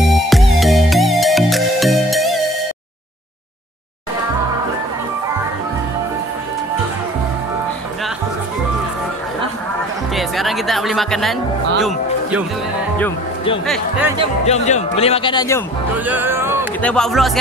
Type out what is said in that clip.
Okay, sekarang kita nak beli makanan. Jom, jom, jom, jom. Jom. Jom, jom. Beli makanan, jom. Kita buat vlog sekarang.